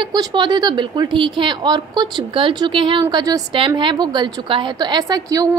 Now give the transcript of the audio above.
कुछ पौधे तो बिल्कुल ठीक हैं और कुछ गल चुके हैं, उनका जो स्टेम है वो गल चुका है। तो ऐसा क्यों